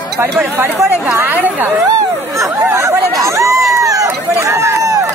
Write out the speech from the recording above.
పడిపోడు పడిపోడు ఇంకా ఆగడు ఇంకా పడిపోడు ఇంకా పడిపోడు ఇంకా.